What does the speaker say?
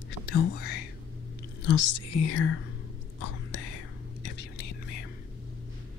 Don't worry. I'll stay here all day if you need me.